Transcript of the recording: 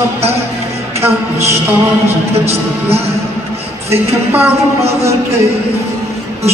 Back, counting the stars against the black, thinking about another day.